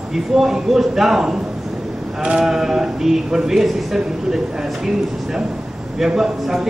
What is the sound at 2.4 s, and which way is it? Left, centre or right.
A man's voice, centre.